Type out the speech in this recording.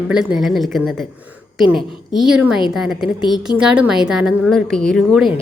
Temple നിലനിൽക്കുന്നത്. പിന്നെ ഈ ഒരു മൈതാനത്തിന് തേക്കിൻകാട് മൈതാനം എന്നുള്ളൊരു പേരും കൂടെയുണ്ട്.